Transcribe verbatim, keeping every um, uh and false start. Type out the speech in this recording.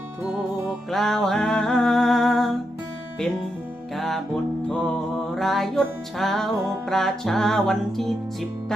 ถูกกล่าวหา เป็นกบฏทรายศชาวประชาวันที่สิบเก้า